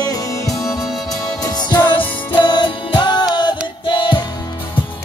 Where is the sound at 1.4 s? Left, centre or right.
Left.